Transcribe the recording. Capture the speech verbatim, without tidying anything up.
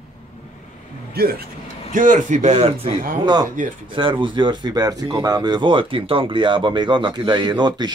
Györfi. Györfi Berci! Na, Györfi Berci. Szervusz Györfi Berci komám, ő volt kint Angliában még annak idején, ott is.